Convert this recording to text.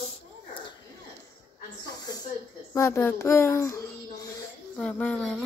Blah, blah, blah. Blah, blah, blah.